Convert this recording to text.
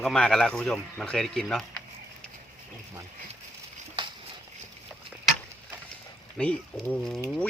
ก็มากันแล้วคุณผู้ชม มันเคยได้กินเนาะ มัน นี่ โอ้โห